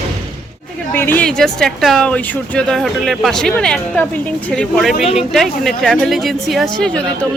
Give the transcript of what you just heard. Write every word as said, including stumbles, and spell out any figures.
থেকে বেরিয়েই জাস্ট একটা ওই সূর্যোদয় হোটেলের পাশেই, মানে একটা বিল্ডিং ছেড়ে পরের বিল্ডিংটা, এখানে ট্রাভেল এজেন্সি আছে। যদি তোমরা